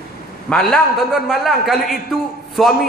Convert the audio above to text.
Malang tuan-tuan, malang. Kalau itu suami.